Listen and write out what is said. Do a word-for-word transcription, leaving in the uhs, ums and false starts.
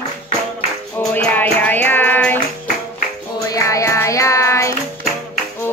Oi, ai, ai, ai. Oi, ai, ai, ai.